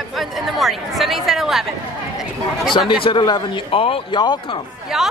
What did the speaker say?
In the morning. Sundays at 11. Sundays at 11. Y'all come. Y'all.